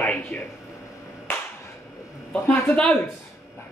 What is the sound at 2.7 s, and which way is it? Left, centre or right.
Speech, centre.